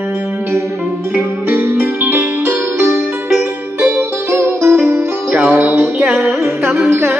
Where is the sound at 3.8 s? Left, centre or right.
Right.